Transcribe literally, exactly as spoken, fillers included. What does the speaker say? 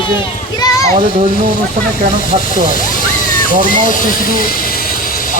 যে আমাদের ধর্মীয় অনুষ্ঠানে কেন থাকতে হয়? ধর্ম হচ্ছে শুধু।